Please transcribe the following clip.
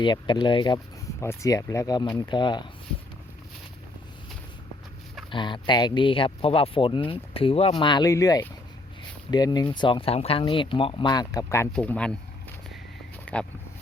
สียบกันเลยครับ พอเสียบแล้วก็มันก็ แตกดีครับ เพราะว่าฝนถือว่ามาเรื่อยๆ เดือนหนึ่ง2-3 ครั้งนี้เหมาะมากกับการปลูกมัน ครับ